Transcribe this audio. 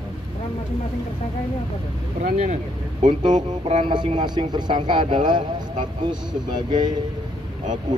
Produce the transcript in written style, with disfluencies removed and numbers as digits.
Peran masing-masing tersangka ini apa? Perannya nanti? Untuk peran masing-masing tersangka adalah status sebagai